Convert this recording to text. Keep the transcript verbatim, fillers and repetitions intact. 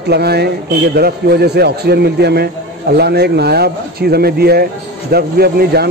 लगाएं, क्योंकि दरख्त की वजह से ऑक्सीजन मिलती है हमें। अल्लाह ने एक नायाब चीज़ हमें दी है। दरख्त भी अपनी जान।